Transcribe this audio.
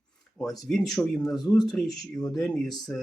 Ось він йшов їм назустріч, і один із